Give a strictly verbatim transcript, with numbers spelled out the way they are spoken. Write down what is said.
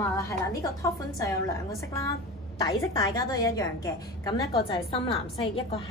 啊，係啦，呢個 top 款就有兩個色啦，底色大家都係一樣嘅，咁一個就係深藍色，一個係。